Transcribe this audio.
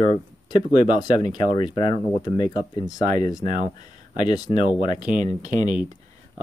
Are typically about 70 calories, but I don't know what the makeup inside is now. I just know what I can and can't eat.